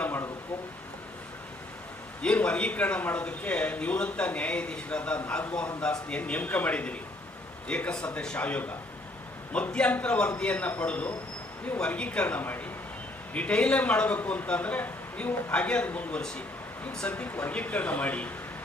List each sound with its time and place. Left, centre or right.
2.2 s a man's voice: centre